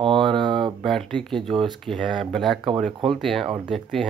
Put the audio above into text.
और बैटरी के जो इसके हैं ब्लैक कवर खोलते हैं और देखते हैं।